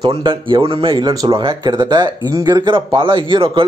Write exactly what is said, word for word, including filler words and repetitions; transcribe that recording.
தொண்டன் எவனுமே இல்லைன்னு சொல்லுவாங்க. கிட்டத்தட்ட இங்க இருக்கிற பல ஹீரோக்கள்.